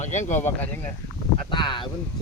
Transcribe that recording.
ยังก็ว่ากันยังไงอาตามัน